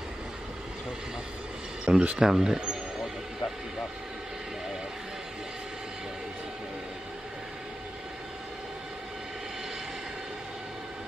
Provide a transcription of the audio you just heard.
Understand it.